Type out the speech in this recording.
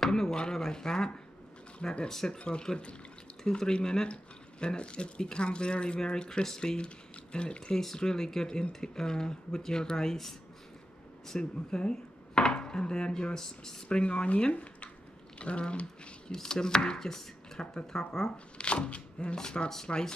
In the water like that. Let it sit for a good 2-3 minutes. Then it becomes very, very crispy and it tastes really good with your rice soup, okay? And then your spring onion, you simply just cut the top off and start slicing.